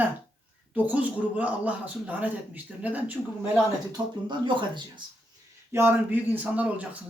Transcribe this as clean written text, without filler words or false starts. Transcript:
9 grubu Allah Resulü lanet etmiştir. Neden? Çünkü bu melaneti toplumdan yok edeceğiz. Yarın büyük insanlar olacaksınız.